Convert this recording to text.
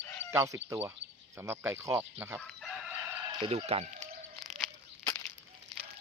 90 ตัวสำหรับไก่คอกนะครับ ไปดูกัน